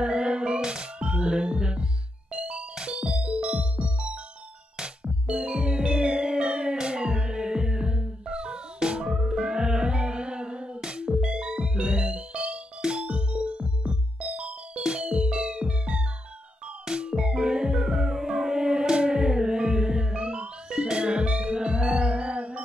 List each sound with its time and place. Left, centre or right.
0.0 s music: right